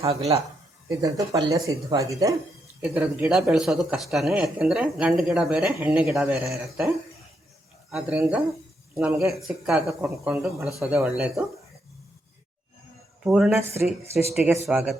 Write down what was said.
ಹಾಗಲ ಇದರದ್ದು ಪಲ್ಯ ಸಿದ್ಧವಾಗಿದೆ. ಇದ್ರದ್ದು ಗಿಡ ಬೆಳೆಸೋದು ಕಷ್ಟನೇ, ಯಾಕೆಂದರೆ ಗಂಡು ಗಿಡ ಬೇರೆ, ಹೆಣ್ಣು ಗಿಡ ಬೇರೆ ಇರುತ್ತೆ. ಆದ್ದರಿಂದ ನಮಗೆ ಸಿಕ್ಕಾಗ ಕೊಂಡ್ಕೊಂಡು ಬಳಸೋದೇ ಒಳ್ಳೆಯದು. ಪೂರ್ಣಶ್ರೀ ಸೃಷ್ಟಿಗೆ ಸ್ವಾಗತ.